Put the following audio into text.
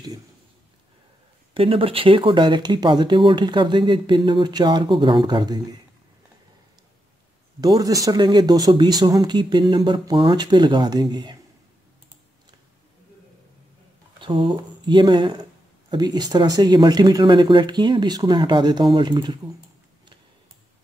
Pin number 6 को directly positive voltage कर देंगे, पिन नंबर 4 को ग्राउंड कर देंगे। दो रजिस्टर लेंगे 220 ओम की, पिन नंबर 5 पे लगा देंगे। तो ये मैं अभी इस तरह से ये मल्टीमीटर मैंने कनेक्ट किए हैं, अभी इसको मैं हटा देता हूँ मल्टीमीटर को।